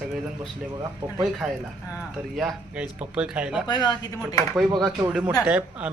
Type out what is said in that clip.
सगळेजण बसले बघा पपई खायला. तर या गाईज पपई खायला. पपई बघा किती मोठे. पपई बघा केवढे मोठे आहे.